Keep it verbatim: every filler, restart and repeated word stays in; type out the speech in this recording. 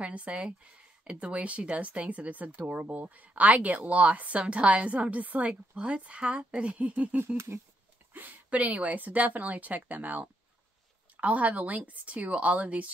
Trying to say? The way she does things, and it's adorable. I get lost sometimes. I'm just like, what's happening? But anyway, so definitely check them out. I'll have the links to all of these.